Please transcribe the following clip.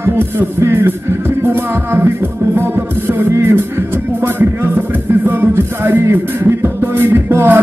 Com os meus filhos, tipo uma ave quando volta pro seu ninho, tipo uma criança precisando de carinho. Então tô indo embora.